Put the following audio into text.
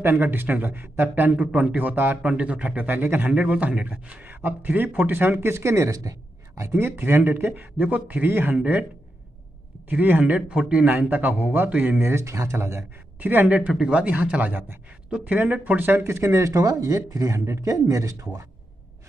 10 का डिस्टेंस है, तब 10 to 20 होता है, 20 to 30 होता है, लेकिन 100 बोलता 100 का। अब 347 किसके नियरेस्ट है? I think ये 300 के। देखो 349 तक का होगा तो ये नियरेस्ट यहाँ चला जाएगा, 350 के बाद यहाँ चला जाता है। तो 347 किसके नियरेस्ट होगा? ये 300 के नियरेस्ट होगा।